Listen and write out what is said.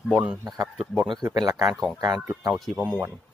บนนะครับ จุดบนก็คือเป็นหลักการของการจุดเตาชีวมวล